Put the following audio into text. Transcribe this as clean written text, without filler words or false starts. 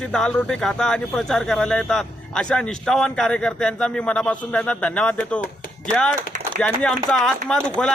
दाल रोटी खाता आणि प्रचार करायला येतात, अशा निष्ठावान कार्यकर्त्यांचा मी मनापासून त्यांना धन्यवाद देतो. ज्यांनी आमचा आत्मा दुखवला.